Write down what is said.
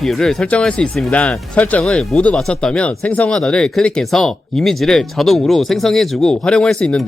비율을 설정할 수 있습니다. 설정을 모두 마쳤다면 생성하다를 클릭해서 이미지를 자동으로 생성해주고 활용할 수 있는데.